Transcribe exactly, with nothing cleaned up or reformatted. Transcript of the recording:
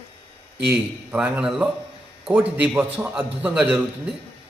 ఈ ప్రాంగణంలో కోటి దీపోత్సవం అద్భుతంగా జరుగుతుంది.